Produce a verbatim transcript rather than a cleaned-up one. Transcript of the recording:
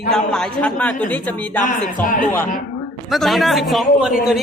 ดำหลายชั้นมากตัวนี้จะมีดำสิบสอง ตัว นั่นตัวนี้นะ สิบสอง ตัวนี่ตัวนี้